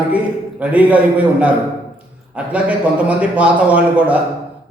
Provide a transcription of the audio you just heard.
రెడీగా అయిపోయి ఉన్నారు. అట్లాగే కొంతమంది పాత వాళ్ళు కూడా.